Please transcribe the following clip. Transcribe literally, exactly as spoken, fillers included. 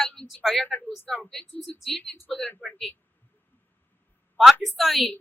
నుంచి పర్యాటకులు వస్తూ ఉంటే చూసి జీర్ణించుకోలేనటువంటి పాకిస్తానీ.